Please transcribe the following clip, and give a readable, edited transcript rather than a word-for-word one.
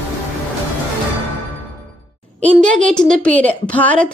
India ഗേറ്റിന്റെ പേര് ഭാരത്